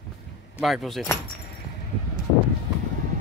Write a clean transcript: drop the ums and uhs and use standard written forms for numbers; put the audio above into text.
Waar ik wil zitten.